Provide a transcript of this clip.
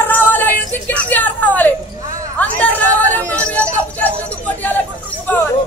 రావాలి, కేసీఆర్ రావాలి, అందరు రావాలి. మా మీద తప్పు చేసినందుకు కొట్టియాలి, గుర్తుంచుకోవాలి.